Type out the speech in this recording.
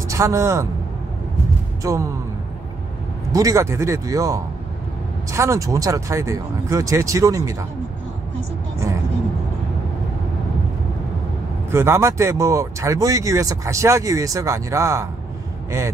차는 좀 무리가 되더라도요, 차는 좋은 차를 타야 돼요. 그 제 지론입니다. 예. 그 남한테 뭐 잘 보이기 위해서 과시하기 위해서가 아니라, 예,